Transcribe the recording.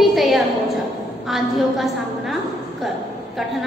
तैयार हो जा, आंधियों का सामना कर। कठिन।